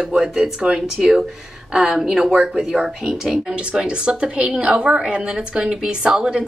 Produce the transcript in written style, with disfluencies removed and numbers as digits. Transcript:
Wood that's going to work with your painting. I'm just going to slip the painting over, and then it's going to be solid and